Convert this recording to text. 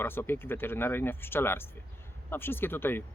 Oraz opieki weterynaryjnej w pszczelarstwie. No wszystkie tutaj